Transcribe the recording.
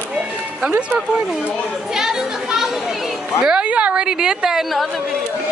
I'm just recording. Tell them to follow me. Girl, you already did that in the other video.